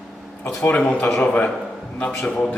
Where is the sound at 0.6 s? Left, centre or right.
Left.